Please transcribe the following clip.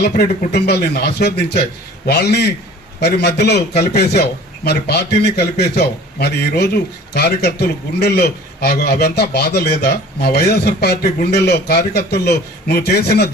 నల్లపరెడ్డి కుటుంబాలు నిన్ను ఆశీర్వదించాయి. వాళ్ళని మరి మధ్యలో కలిపేశావు, మరి పార్టీని కలిపేశావు. మరి ఈరోజు కార్యకర్తలు గుండెల్లో అవంతా బాధ లేదా? మా వైఎస్ఆర్ పార్టీ గుండెల్లో కార్యకర్తల్లో నువ్వు చేసిన